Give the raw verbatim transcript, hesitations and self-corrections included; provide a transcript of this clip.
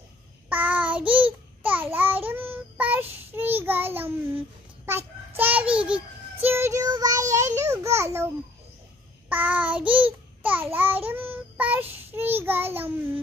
പാടിത്തളരും പക്ഷികളും പച്ച വിരിച്ചൊരു വയലുകളും പാടിത്തളരും പക്ഷികളും.